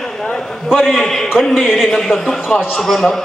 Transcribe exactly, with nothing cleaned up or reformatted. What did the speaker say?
ಬರೀ ಕಣ್ಣೀರಿನಂತ ದುಃಖಾಶ್ರುಗಳನ್ನ.